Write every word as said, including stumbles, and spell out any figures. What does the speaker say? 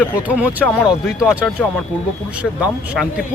প্রথম হচ্ছে আমার অদ্বৈত আচার্য, আমার পূর্বপুরুষের ধাম শান্তিপুর।